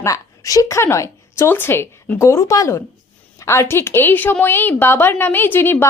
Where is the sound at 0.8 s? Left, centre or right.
Left.